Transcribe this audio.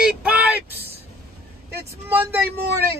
Pipes! It's Monday morning.